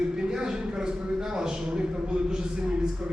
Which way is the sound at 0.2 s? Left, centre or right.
Centre.